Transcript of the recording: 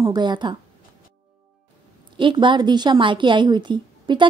हो गया था। एक बार दिशा मायके आई हुई थी। पिता।